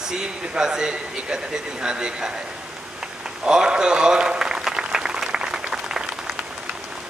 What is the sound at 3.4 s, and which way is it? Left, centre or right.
Applause, centre.